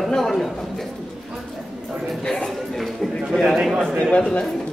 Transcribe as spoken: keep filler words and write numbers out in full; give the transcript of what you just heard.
Warna-warna. Kita tengok.